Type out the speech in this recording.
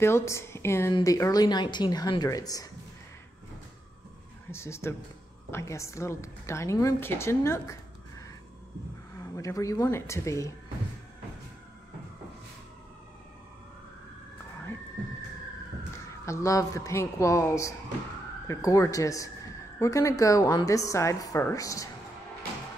Built in the early 1900s. This is the, I guess, little dining room, kitchen nook, whatever you want it to be. All right. I love the pink walls. They're gorgeous. We're going to go on this side first.